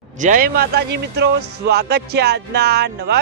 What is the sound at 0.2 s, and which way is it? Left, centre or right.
Speech, right.